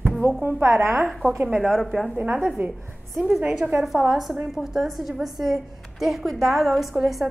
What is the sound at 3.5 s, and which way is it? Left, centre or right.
Speech, right.